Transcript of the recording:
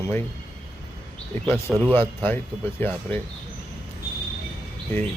સમય એકવાર શરૂઆત થાય તો પછી આપણે એ.